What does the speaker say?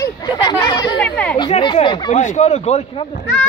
Exactly. When you score a goal, you can have the.